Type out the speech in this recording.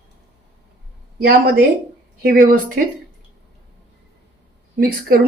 यामध्ये हे व्यवस्थित मिक्स करून.